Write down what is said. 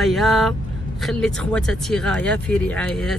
غاية، خليت خواتاتي غاية في رعاية.